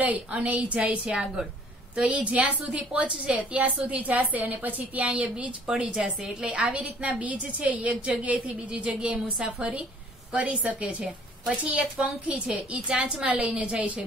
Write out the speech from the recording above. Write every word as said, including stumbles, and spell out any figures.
લઈ અને એ જાય છે આગળ. તો એ જ્યાં સુધી પહોંચશે ત્યાં સુધી જશે અને પછી ત્યાં એ બીજ પડી જશે. એટલે આવી રીતના બીજ છે એ એક જગ્યાએથી બીજી જગ્યાએ મુસાફરી કરી શકે છે. પછી એક પંખી છે, એ ચાંચમાં લઈને જાય છે.